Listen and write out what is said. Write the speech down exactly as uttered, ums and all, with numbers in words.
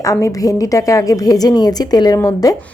আমি ভেন্ডিটাকে আগে ভেজে নিয়েছি তেলের মধ্যে।